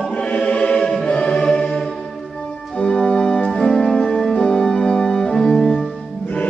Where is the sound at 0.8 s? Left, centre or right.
Centre.